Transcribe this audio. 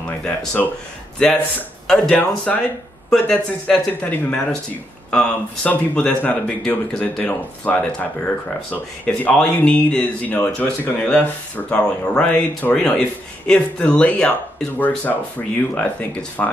Like that. So that's a downside, but that's if that even matters to you. For some people, that's not a big deal because they don't fly that type of aircraft. So if all you need is, you know, a joystick on your left or throttle on your right, or, you know, if the layout works out for you, I think it's fine.